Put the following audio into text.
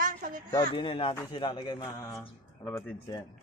So, din natin sila lalagay mga kalapatids yan.